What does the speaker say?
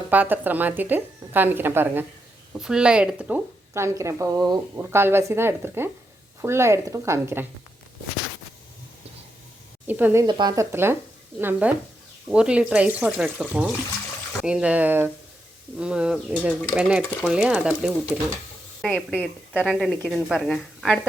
பாத்திரத்தில் மாற்றிட்டு காமிக்கிறேன் பாருங்கள். ஃபுல்லாக எடுத்துட்டும் காமிக்கிறேன். இப்போ ஒரு கால்வாசி தான் எடுத்திருக்கேன். ஃபுல்லாக எடுத்துட்டும் காமிக்கிறேன். இப்போ வந்து இந்த பாத்திரத்தில் நம்ம 1 litre ice water எடுத்துருக்கோம். இது வெண்ணெய் எடுத்துருக்கோம் இல்லையா, அதை அப்படியே ஊற்றிடலாம். எப்படி திரண்டு நிற்கிதுன்னு பாருங்கள். அடுத்த.